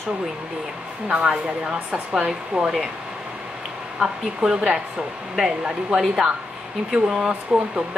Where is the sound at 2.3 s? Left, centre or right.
Centre.